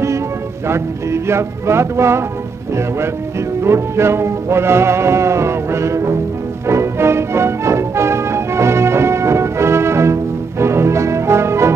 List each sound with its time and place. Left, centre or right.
0.7 s music: right